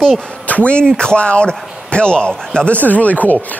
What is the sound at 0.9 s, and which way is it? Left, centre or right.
Speech, left.